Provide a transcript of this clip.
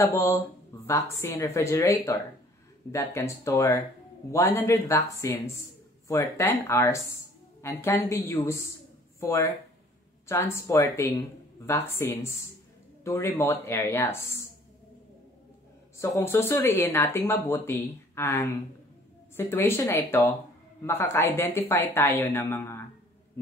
Vaccine refrigerator that can store 100 vaccines for 10 hours and can be used for transporting vaccines to remote areas. So kung susuriin nating mabuti ang situation na ito, makaka-identify tayo ng mga